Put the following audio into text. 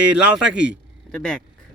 এই লালটা কি? এটা ব্যাক।